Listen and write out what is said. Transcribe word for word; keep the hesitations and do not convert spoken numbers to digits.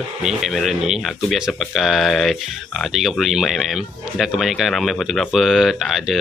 Ni kamera ni aku biasa pakai uh, tiga puluh lima milimeter dan kebanyakan ramai fotografer tak ada.